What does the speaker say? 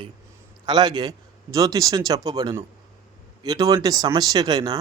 అలాగే జ్యోతిష్యం చెప్పబడును. ఎటువంటి సమస్యకైనా.